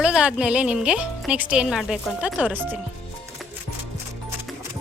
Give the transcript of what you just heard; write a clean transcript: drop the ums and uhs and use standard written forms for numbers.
ತೊಳೆದಾದ್ಮೇಲೆ ನಿಮಗೆ ನೆಕ್ಸ್ಟ್ ಏನು ಮಾಡಬೇಕು ಅಂತ ತೋರಿಸ್ತೀನಿ.